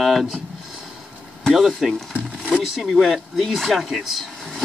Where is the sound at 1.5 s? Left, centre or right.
Centre.